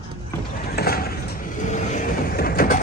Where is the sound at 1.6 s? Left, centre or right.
Left.